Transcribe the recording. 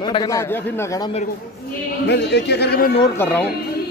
बता दिया फिर ना कहना मेरे को, मैं एक एक करके मैं नोट कर रहा हूँ।